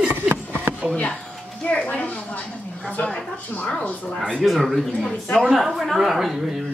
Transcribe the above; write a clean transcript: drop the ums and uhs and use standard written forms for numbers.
Yeah. Garrett, I don't know why. I thought tomorrow was the last You guys are rigging this. No, we're not. No, we're not. We're not ready.